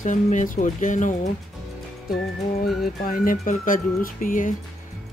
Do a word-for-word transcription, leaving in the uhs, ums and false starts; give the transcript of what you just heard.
में सूजन हो तो वो पाइनएप्पल का जूस पिए।